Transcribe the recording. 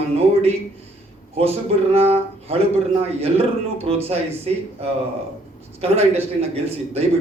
ನೋಡಿ, ಹೊಸಬ್ರನ್ನ ಹಳಬ್ರನ್ನ ಎಲ್ಲರನ್ನೂ ಪ್ರೋತ್ಸಾಹಿಸಿ, ಕನ್ನಡ ಇಂಡಸ್ಟ್ರಿನ ಗೆಲ್ಲಿಸಿ ದಯವಿಟ್ಟು.